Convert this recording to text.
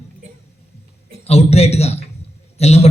Out రైట్గా Yellamma.